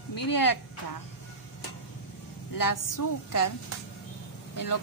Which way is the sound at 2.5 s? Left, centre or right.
Left.